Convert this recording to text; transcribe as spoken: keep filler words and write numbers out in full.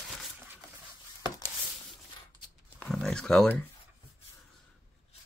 A nice color.